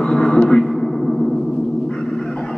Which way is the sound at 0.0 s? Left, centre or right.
Centre.